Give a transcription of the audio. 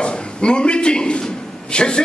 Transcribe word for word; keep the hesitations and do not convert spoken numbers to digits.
No meeting.